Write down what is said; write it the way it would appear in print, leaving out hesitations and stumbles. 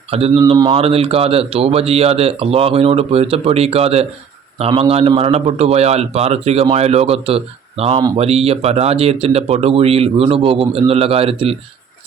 അതിൽ നിന്നും മാറി നിൽക്കാതെ, തൗബ ചെയ്യാതെ, അള്ളാഹുവിനോട് പൊരുത്തപ്പെടിക്കാതെ നാം അങ്ങാനും മരണപ്പെട്ടു പോയാൽ പാരത്രികമായ ലോകത്ത് നാം വലിയ പരാജയത്തിന്റെ പടുകുഴിയിൽ വീണുപോകും എന്നുള്ള കാര്യത്തിൽ.